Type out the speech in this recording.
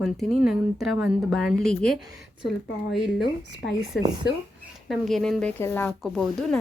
ನಂತರ ಒಂದು ಬಾಣಲಿಗೆ ಸ್ವಲ್ಪ ಆಯಿಲು, ಸ್ಪೈಸಸ್ಸು, ನಮ್ಗೆ ಏನೇನು ಬೇಕೆಲ್ಲ ಹಾಕ್ಕೋಬೋದು.